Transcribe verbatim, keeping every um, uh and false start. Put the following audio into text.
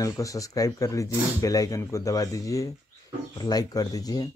Channel को subscribe कर लीजिए, बेल आइकन को दबा दीजिए और लाइक कर दीजिए।